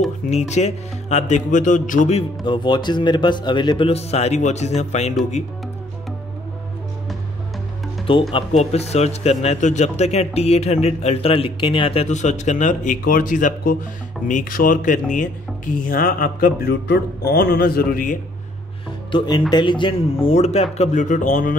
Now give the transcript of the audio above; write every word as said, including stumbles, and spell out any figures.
नीचे आप देखोगे तो जो भी वॉचेस मेरे पास अवेलेबल हो सारी वॉचेस यहाँ फाइंड होगी। तो आपको वापस सर्च करना है। तो जब तक यहाँ T eight hundred ultra लिख के नहीं आता है तो सर्च करना है। और एक और चीज़ आपको मेक श्योर करनी है कि यहाँ आपका ब्लूटूथ ऑन होना ज़रूरी है। तो इंटेलिजेंट मोड पे आपका ब्लूटूथ ऑन होना।